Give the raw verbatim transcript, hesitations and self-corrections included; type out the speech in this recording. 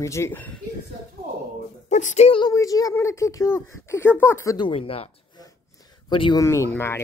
Luigi. It's a toad. But still, Luigi, I'm gonna kick your kick your butt for doing that. What do you mean, Mario?